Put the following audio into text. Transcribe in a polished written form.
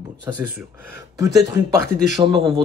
Ça c'est sûr. Peut-être une partie des chômeurs vont voter.